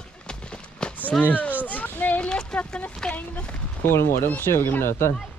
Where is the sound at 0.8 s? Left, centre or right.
Left.